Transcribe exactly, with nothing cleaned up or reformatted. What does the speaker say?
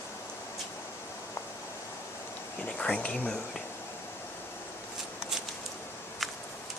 In a cranky mood.